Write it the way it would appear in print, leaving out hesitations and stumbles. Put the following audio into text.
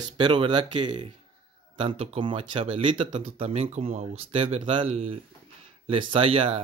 Espero, ¿verdad?, que tanto como a Chabelita, tanto también como a usted, ¿verdad?, les haya